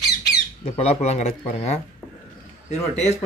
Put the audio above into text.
இந்த பலாப்பழம் கிடக்கு பாருங்க. இதோட டேஸ்ட்.